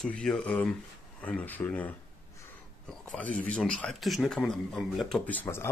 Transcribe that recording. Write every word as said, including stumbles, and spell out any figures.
Du hier ähm, eine schöne, ja, quasi so wie so ein Schreibtisch, ne? Kann man am, am Laptop ein bisschen was arbeiten.